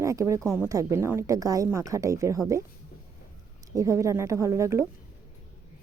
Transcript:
একেবারে কমও থাকবে না, অনেকটা গায়ে মাখা টাইপের হবে। এইভাবে রান্নাটা ভালো লাগলো।